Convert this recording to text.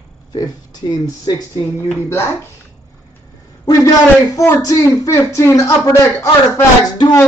15-16 UD Black. We've got a 14-15 Upper Deck Artifacts dual